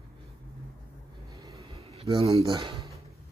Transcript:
Bu yanında.